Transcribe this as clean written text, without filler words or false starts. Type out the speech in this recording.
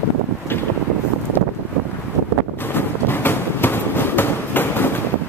(no speech)